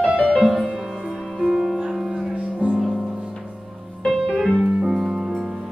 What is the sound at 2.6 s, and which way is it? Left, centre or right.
Music, right.